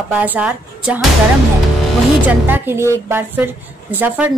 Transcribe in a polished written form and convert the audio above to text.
बाजार जहां गर्म है, वहीं जनता के लिए एक बार फिर जफर।